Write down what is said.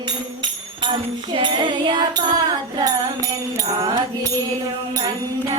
Akshaya പാത്രമെന്നാകിലും.